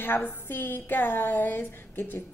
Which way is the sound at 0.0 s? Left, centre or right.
Left.